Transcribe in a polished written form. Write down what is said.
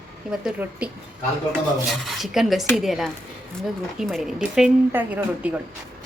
ಇವತ್ತು ರೊಟ್ಟಿ, ಚಿಕನ್ ಗಸಿ ಇದೆಯಲ್ಲ, ಹಂಗಾಗಿ ರೊಟ್ಟಿ ಮಾಡಿದ್ದೀನಿ. ಡಿಫ್ರೆಂಟಾಗಿರೋ ರೊಟ್ಟಿಗಳು.